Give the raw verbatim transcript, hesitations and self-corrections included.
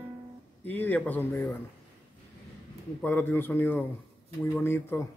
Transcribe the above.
Y diapasón de ébano. Un cuadro tiene un sonido muy bonito.